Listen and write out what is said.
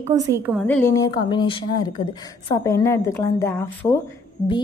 ஏக்கும் சிக்கும் வந்து லீனியர் காம்பினேஷனாக இருக்குது. ஸோ அப்போ என்ன எடுத்துக்கலாம்? Therefore B.